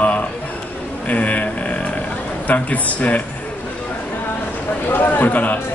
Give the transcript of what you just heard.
団結してこれから。